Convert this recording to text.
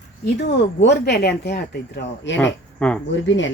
ಇದು ಗೋರ್ಬೆಲೆ ಅಂತ ಹೇಳ್ತಿದ್ರು ಎಲೆ. ಗೋರ್ಬಿನ ಎಲೆ.